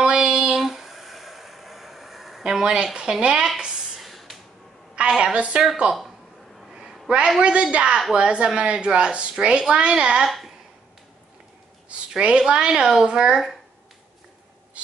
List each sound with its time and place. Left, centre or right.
0.0 s child singing: centre
0.6 s a sound: centre
2.6 s speech: centre
3.4 s a sound: centre
4.0 s spray: centre
5.2 s a woman's voice: right
6.7 s a sound: centre
7.7 s a woman's voice: centre
10.2 s speech: centre
12.2 s speech: centre